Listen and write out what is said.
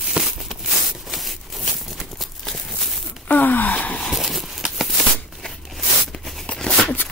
Jetzt.